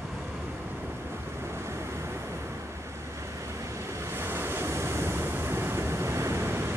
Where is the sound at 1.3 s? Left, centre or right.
Right.